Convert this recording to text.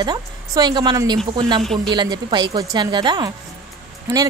కదా. సో ఇంకా మనం నింపుకుందాం కుండీలు అని చెప్పి పైకి వచ్చాను కదా నేను.